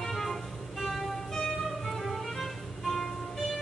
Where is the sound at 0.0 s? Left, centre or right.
Centre.